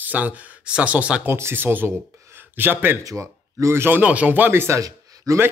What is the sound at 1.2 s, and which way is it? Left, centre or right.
Speech, right.